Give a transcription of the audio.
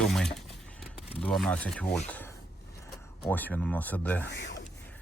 12 вольт. Ось він у нас іде.